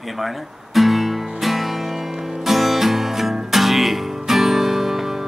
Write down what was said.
A minor, G.